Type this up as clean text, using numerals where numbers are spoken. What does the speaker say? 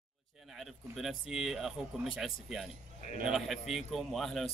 أنا أعرفكم بنفسي، أخوكم مشعل السفياني، نرحب فيكم وأهلا.